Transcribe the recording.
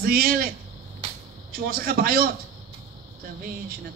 זה ילד, כשהוא עושה לך בעיות, תבין.